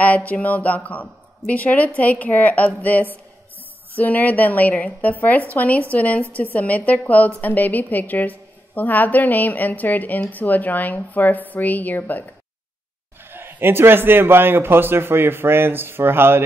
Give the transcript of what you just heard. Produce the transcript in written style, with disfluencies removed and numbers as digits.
@gmail.com. Be sure to take care of this sooner than later. The first 20 students to submit their quotes and baby pictures will have their name entered into a drawing for a free yearbook. Interested in buying a poster for your friends for